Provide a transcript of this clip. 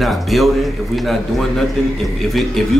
Not building, if we not doing nothing, if you